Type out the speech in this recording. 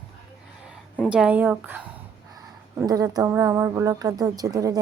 যাই হোক বন্ধুরা, তোমরা আমার ব্লগটা ধৈর্য ধরে।